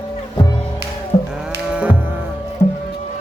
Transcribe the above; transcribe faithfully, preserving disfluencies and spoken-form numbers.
อ่า